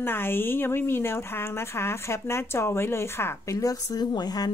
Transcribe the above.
ไหนยังไม่มีแนวทางนะคะ แคปหน้าจอไว้เลยค่ะ ไปเลือกซื้อหวยฮาน